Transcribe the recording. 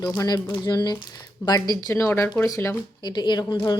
রোহানের জন্যে বার্থডের জন্য অর্ডার করেছিলাম, এটা এরকম ধরনের।